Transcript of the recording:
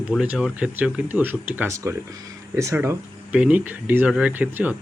ভুলে যাওয়ার ক্ষেত্রেও কিন্তু ওষুধটি কাজ করে। এছাড়াও প্যানিক ডিসঅর্ডারের ক্ষেত্রে।